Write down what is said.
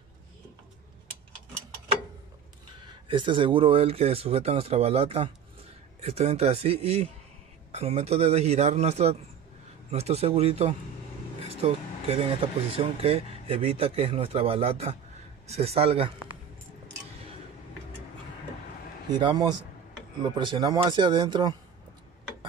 Este seguro es el que sujeta nuestra balata. Esto entra así y al momento de girar nuestro segurito, esto queda en esta posición que evita que nuestra balata se salga. Giramos, lo presionamos hacia adentro.